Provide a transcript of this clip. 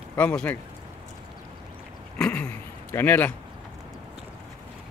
Vamos, negro. Canela.